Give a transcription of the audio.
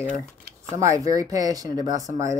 Somebody very passionate about somebody.